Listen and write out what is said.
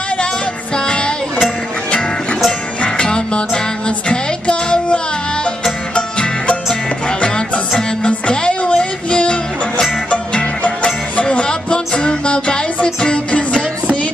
Outside. Come on down, let's take a ride. I want to spend this day with you. So hop onto my bicycle, 'cause it's